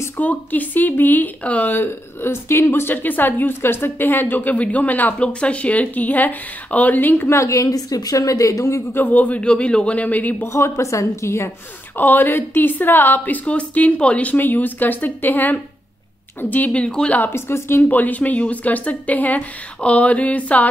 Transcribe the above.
इसको किसी भी स्किन बूस्टर के साथ यूज़ कर सकते हैं, जो कि वीडियो मैंने आप लोगों के साथ शेयर की है और लिंक मैं अगेन डिस्क्रिप्शन में दे दूंगी, क्योंकि वो वीडियो भी लोगों ने मेरी बहुत पसंद की है। और तीसरा, आप इसको स्किन पॉलिश में यूज़ कर सकते हैं। जी बिल्कुल, आप इसको स्किन पॉलिश में यूज़ कर सकते हैं। और साथ